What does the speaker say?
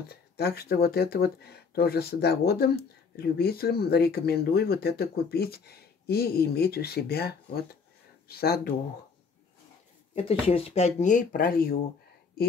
Так что вот это вот тоже садоводам, любителям рекомендую вот это купить и иметь у себя вот в саду. Это через 5 дней пролью. И